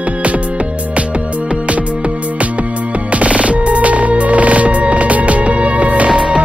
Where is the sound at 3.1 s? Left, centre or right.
Right.